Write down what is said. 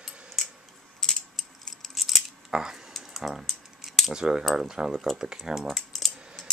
Hold on. That's really hard. I'm trying to look out the camera.